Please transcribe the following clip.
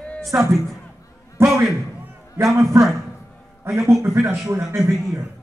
Stop it. Powell, you're my friend. And you book me for that show every year.